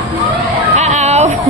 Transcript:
Uh-oh.